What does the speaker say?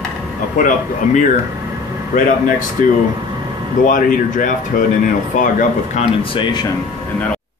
I'll put up a mirror right up next to the water heater draft hood, and it'll fog up with condensation, and that'll.